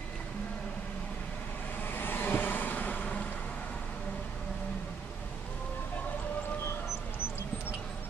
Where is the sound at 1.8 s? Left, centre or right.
Left.